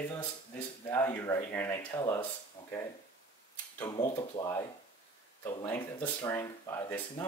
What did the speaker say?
Give us this value right here, and they tell us, okay, to multiply the length of the string by this number.